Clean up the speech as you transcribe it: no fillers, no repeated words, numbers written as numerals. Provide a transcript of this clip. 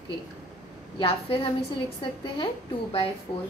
cake, या फिर हम इसे लिख सकते हैं 2/4।